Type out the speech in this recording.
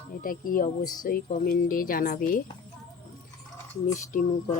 এটা কি অবশ্যই কমেন্টে জানাবে। মিষ্টি মুখ।